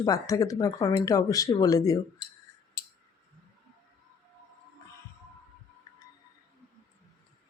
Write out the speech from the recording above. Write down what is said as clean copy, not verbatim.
বাদ থাকে তোমরা কমেন্টে অবশ্যই বলে দিও।